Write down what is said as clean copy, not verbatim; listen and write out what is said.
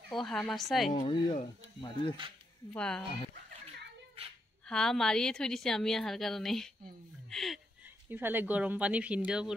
অ, হাঁহ মাৰছাই? বাহ, হাঁহ মাৰিয়ে থৈ দিছে আমি অহাৰ কাৰণে। ইফালে গৰম পানী ভিনদেউ।